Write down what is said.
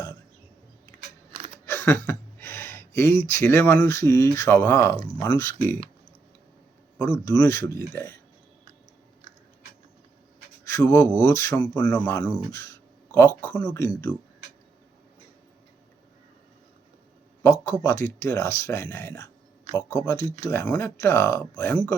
হবে। এই ছেলে মানুষই স্বভাব মানুষকে বড় দূরে সরিয়ে দেয়। শুভবোধ সম্পন্ন মানুষ কখনো কিন্তু পক্ষপাতিত্বের আশ্রয় নেয় না। পক্ষপাতিত্ব এমন একটা ভয়ঙ্কর।